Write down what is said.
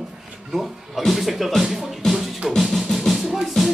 No, a kdo by se chtěl tady vyfotit kočičkou?